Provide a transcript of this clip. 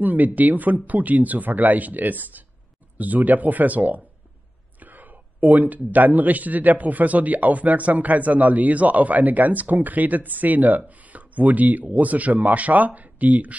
Mit dem von Putin zu vergleichen ist, so der Professor. Und dann richtete der Professor die Aufmerksamkeit seiner Leser auf eine ganz konkrete Szene, wo die russische Mascha, die